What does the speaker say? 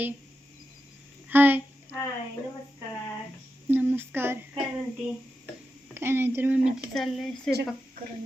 हाय. हाय, नमस्कार. नमस्कार. काय म्हणते? काय नाही, तर मम्मीची चाललंय स्वयंपाक.